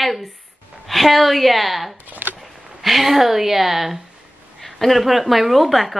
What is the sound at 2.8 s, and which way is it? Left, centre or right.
Speech, centre.